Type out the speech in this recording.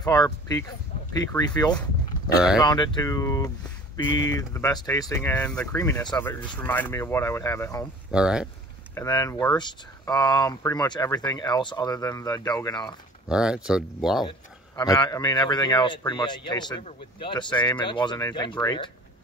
Far peak refuel. All right. I found it to be the best tasting, and the creaminess of it just reminded me of what I would have at home. All right. And then worst, pretty much everything else other than the Doganov. All right. So, wow. I mean, everything else pretty much tasted the same and wasn't anything great.